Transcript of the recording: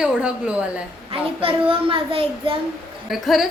एवढा ग्लो आलाय. आणि परवा माझा एक्झाम. खरंच.